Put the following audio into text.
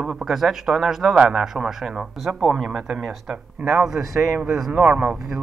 Чтобы показать, что она ждала нашу машину. Запомним это место. Now the same with normal.